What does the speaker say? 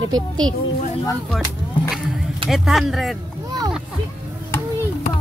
350. 2 and 1/4. 800.